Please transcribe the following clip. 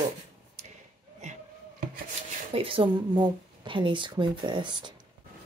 But yeah, wait for some more pennies to come in first.